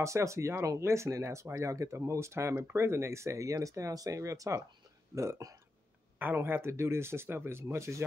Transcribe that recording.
Yourself, see, y'all don't listen, and that's why y'all get the most time in prison, they say. You understand what I'm saying? Real talk. Look, I don't have to do this and stuff as much as y'all.